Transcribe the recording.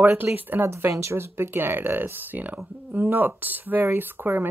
Or at least an adventurous beginner that is, you know, not very squirmish.